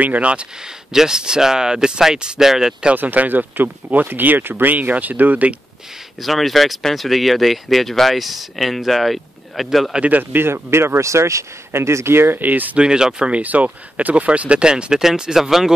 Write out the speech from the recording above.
Bring or not. Just the sites there that tell sometimes what gear to bring and what to do. It's normally very expensive, the gear they advise, and I did a bit of research, and this gear is doing the job for me. So let's go first to the tent. The tent is a Vango